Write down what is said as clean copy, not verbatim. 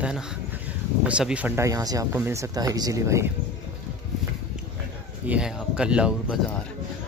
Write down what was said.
है ना, वो सभी फंडा यहाँ से आपको मिल सकता है इजीली भाई। ये है आपका लाहौर बाज़ार।